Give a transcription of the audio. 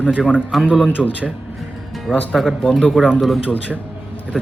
জায়গায় অনেক আন্দোলন চলছে, রাস্তাঘাট বন্ধ করে আন্দোলন চলছে। এতে।